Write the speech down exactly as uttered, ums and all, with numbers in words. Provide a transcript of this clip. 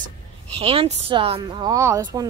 Handsome. Oh, this one.